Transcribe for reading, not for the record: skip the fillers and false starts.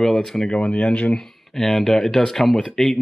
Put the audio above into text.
Oil that's going to go in the engine, and it does come with 8